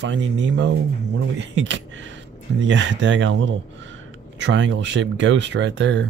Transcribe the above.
Finding Nemo. What do we? You got a daggone little triangle-shaped ghost right there.